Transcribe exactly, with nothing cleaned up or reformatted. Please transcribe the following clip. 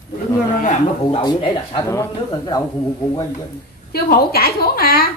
Đứng nó, nó nằm nó phù đầu để là sợ tôi mất nước rồi cái đầu phù phù phù qua. Chưa phụ chạy xuống nè.